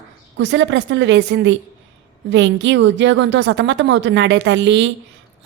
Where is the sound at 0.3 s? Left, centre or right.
Right.